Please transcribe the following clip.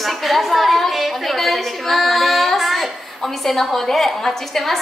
してください。お願いします。お店の方でお待ちしてます。